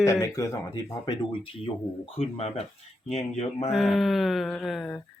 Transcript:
แต่ไม่เกิน2 อาทิตย์พอไปดูอีกทีโอ้โหขึ้นมาแบบแง่งเยอะมาก เออเออ